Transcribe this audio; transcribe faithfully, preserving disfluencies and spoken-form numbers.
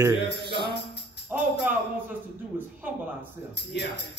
Yes. Huh? All God wants us to do is humble ourselves. Yeah.